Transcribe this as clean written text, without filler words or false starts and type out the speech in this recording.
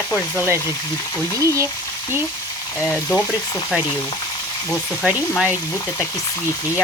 Також залежить від олії і добрих сухарів, бо сухарі мають бути такі світлі. Я